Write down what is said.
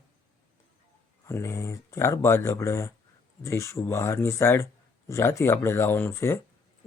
અને ત્યારબાદ આપણે જઈશું બહારની સાઈડ, જ્યાંથી આપણે જવાનું છે.